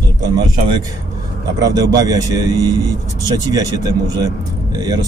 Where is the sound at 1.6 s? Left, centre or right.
Centre.